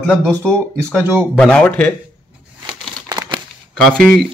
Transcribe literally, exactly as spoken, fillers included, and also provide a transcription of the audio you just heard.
मतलब दोस्तों इसका जो बनावट है काफ़ी।